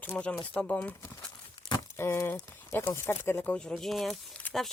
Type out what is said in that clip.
Czy możemy z Tobą? Jakąś kartkę dla kogoś w rodzinie. Zawsze.